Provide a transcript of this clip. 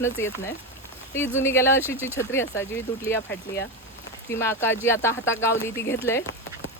येत नाही. ती जुनी गेल्या वर्षीची छत्री असा जी तुटली या फाटली या, ती माका जी आता हाताक गावली ती घेतलंय.